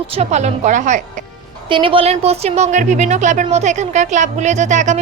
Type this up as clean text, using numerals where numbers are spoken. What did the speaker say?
উৎসব পালন করা হয়। তিনি বলেন, পশ্চিমবঙ্গের বিভিন্ন ক্লাবের মধ্যে এখানকার ক্লাবগুলি যাতে আগামী